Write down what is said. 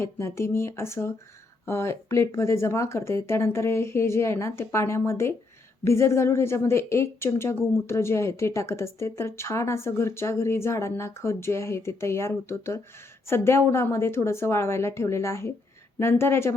आहेत ना ती मी असं प्लेटमध्ये जमा करते. त्यानंतर हे जे आहे ना ते पाण्यामध्ये भिजत घालून याच्यामध्ये 1 चमचा गोमूत्र जे आहे ते टाकत असते. तर छान असं घरच्या घरी झाडांना खत जे आहे ते तयार होतो. तर सध्या उन्हामध्ये थोडंसं वाळवायला ठेवलेलं आहे. नंतर याच्यामध्ये.